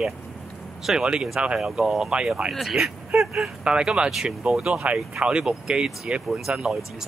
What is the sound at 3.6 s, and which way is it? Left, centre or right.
Speech, centre.